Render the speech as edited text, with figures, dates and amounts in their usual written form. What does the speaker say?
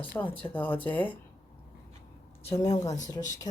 그래서 제가 어제 저면관수를 시켜.